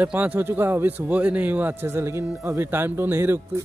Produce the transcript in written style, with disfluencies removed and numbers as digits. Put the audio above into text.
5 हो चुका है, अभी सुबह ही नहीं हुआ अच्छे से, लेकिन अभी टाइम तो नहीं रुक।